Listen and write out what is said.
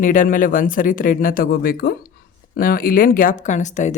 Needle ಮೇಲೆ ಒಂದು ಸರಿ ಥ್ರೆಡ್ನ ತಗೋಬೇಕು. ಇಲ್ಲೇನು ಗ್ಯಾಪ್ ಕಾಣಿಸ್ತಾ ಇದೆ.